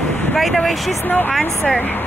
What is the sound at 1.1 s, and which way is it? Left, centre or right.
Speech, left.